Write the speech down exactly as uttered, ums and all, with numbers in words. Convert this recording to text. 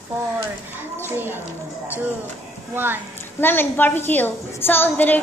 Four, three, two, one. Lemon barbecue, salt and vinegar.